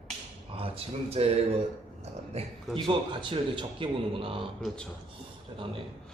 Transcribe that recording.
아, 지금 제 이거 나갔네. 그렇죠. 이거 가치를 되게 적게 보는구나. 그렇죠. 대단해.